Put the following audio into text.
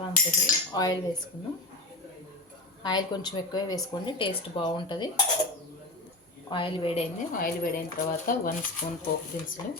Oil వేసుకుందాం. Oil కొంచెం ఎక్కువే వేసుకోండి, టేస్ట్ బాగుంటుంది. ఆయిల్ వేడైంది. ఆయిల్ వేడైన తర్వాత 1 స్పూన్ పోపు దినుసులు.